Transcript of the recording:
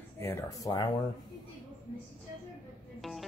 And our flour.